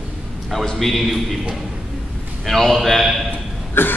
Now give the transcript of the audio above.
I was meeting new people. And all of that.